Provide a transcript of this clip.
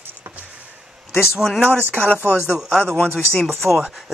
This one, not as colorful as the other ones we've seen before.